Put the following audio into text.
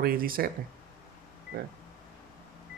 Reset này. Đấy.